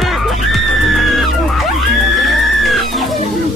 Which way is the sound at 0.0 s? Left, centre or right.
Centre.